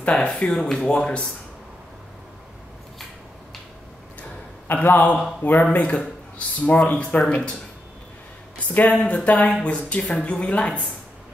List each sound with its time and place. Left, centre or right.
0.0 s speech: centre
4.7 s speech: left
8.5 s speech: left